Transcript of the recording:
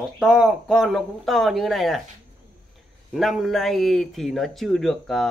Nó to, con nó cũng to như thế này này. Năm nay thì nó chưa được.